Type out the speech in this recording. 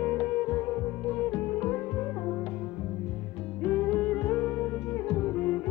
(no speech)